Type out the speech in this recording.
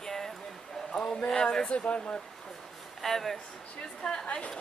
Oh man, Ever. I say bye to my Ever. She was kind of. I.